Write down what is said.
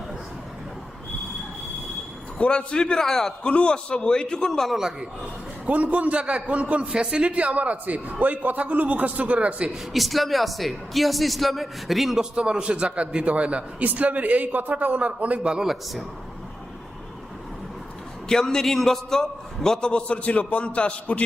কোরআন শরীফের আয়াত কুলু ওয়াশরাবু, এইটুকুন ভালো লাগে। কোন কোন জায়গায় কোন কোন ফ্যাসিলিটি আমার আছে, ওই কথাগুলো মুখস্থ করে রাখছে। ইসলামে আছে কি আছে? ইসলামে ঋণগ্রস্ত মানুষের জাকাত দিতে হয় না। ইসলামের এই কথাটা ওনার অনেক ভালো লাগছে। কেমনি ঋণগ্রস্ত? গত বছর ছিল 50 কোটি।